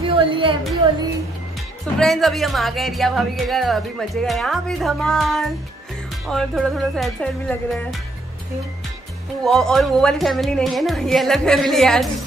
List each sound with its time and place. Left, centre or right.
0.0 s a woman's voice: centre
2.0 s speech: centre
9.4 s speech: centre